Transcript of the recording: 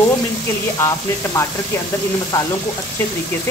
2 minute के लिए आपने टमाटर के अंदर इन मसालों को अच्छे तरीके से।